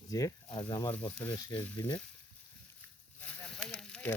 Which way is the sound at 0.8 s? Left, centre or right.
Left.